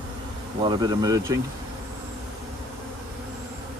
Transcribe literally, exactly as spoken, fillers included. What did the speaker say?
A lot of it emerging.